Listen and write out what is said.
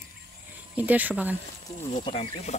150 bagan.